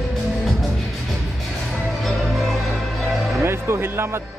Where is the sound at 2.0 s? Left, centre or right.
Centre.